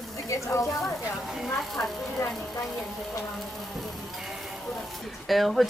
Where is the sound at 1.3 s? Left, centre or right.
Centre.